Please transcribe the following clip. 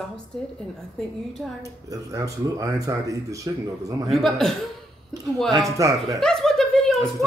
Exhausted, and I think you tired. Absolutely. I ain't tired to eat this chicken though, because I'm gonna handle that. Well, I ain't too tired for that. That's what the video is for.